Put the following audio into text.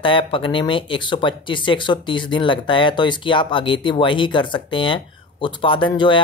है। पकने में 125 से 130 दिन लगता है, तो इसकी आप अगेती बुआई ही कर सकते हैं। उत्पादन जो है।